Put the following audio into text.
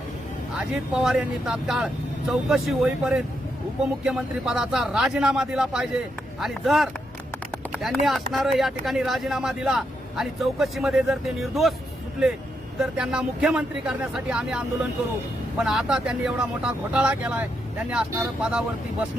अजित पवार यांनी तात्काळ चौकशी होईपर्यंत उपमुख्यमंत्री पदाचा राजीनामा दिला पाहिजे आणि जर त्यांनी असणारं या ठिकाणी राजीनामा दिला आणि चौकशीमध्ये जर ते निर्दोष सुटले तर त्यांना मुख्यमंत्री करण्यासाठी आम्ही आंदोलन करू. पण आता त्यांनी एवढा मोठा घोटाळा केलाय, त्यांनी असणारं पदावरती बसणं.